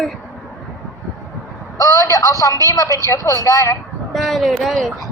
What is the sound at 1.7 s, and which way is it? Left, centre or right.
Speech, left.